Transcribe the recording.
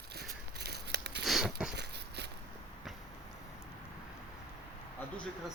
А дуже красиво.